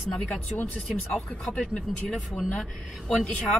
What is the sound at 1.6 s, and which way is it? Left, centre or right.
Speech, left.